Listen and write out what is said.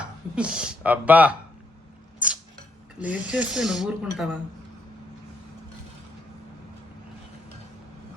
అబ్బా. లేట్ చేస్తే నువ్వు ఊరుకుంటావా?